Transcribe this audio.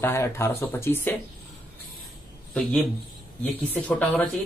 है 1825 से, तो ये किससे छोटा होना चाहिए?